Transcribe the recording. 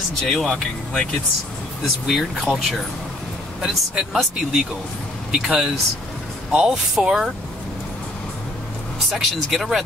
Jaywalking? Like, it's this weird culture. But it must be legal because all four sections get a red.